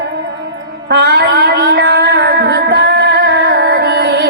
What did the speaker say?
आई विना भिकारी.